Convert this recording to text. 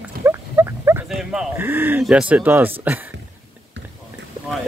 Does it matter? Yes, it does. Right.